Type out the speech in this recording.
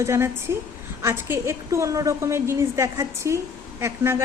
জানাচ্ছি। আজকে একটু অন্য রকমের জিনিস দেখাচ্ছি। এক নাগাড়ে।